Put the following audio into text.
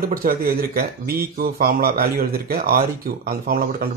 கண்டுபிடிச்ச எழுதியிருக்கேன். விக்கு ஃபார்முலா வேல்யூ எழுதியிருக்கேன். ஆர்இக்யூ அந்த ஃபார்முலா போட்டு.